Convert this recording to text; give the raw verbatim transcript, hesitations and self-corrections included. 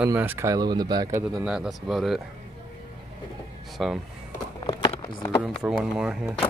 Unmasked Kylo in the back. Other than that, that's about it. So, is there room for one more here?